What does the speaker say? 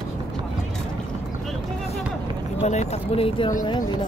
Iba na yung takbo ni Adrian ngayon, di na.